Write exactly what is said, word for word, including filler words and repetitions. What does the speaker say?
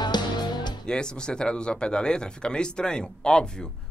E aí, se você traduz ao pé da letra, fica meio estranho, óbvio.